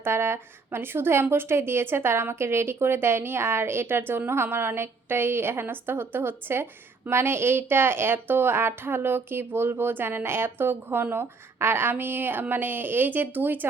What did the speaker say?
তারা মানে শুধু অ্যাম্বুসটাই দিয়েছে, তারা আমাকে রেডি করে দেয়নি। আর এটার জন্য আমার অনেকটাই হেনস্থা হতে হচ্ছে। মানে এইটা এত আঠালো কি বলবো জানে না, এত ঘন। আর আমি মানে এই যে 2